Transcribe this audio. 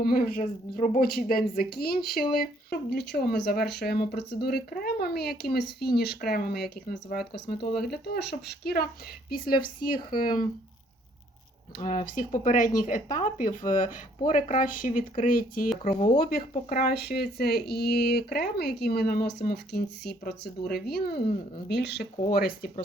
Ми вже робочий день закінчили. Для чого ми завершуємо процедури кремами, якимись фініш-кремами, як їх називають косметологи? Для того, щоб шкіра після всіх попередніх етапів, пори краще відкриті, кровообіг покращується, і крем, який ми наносимо в кінці процедури, він більше користі.